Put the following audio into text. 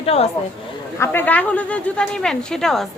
সেটাও আছে। আপনি গায়ে হলুদের জুতা নেবেন, সেটাও আছে।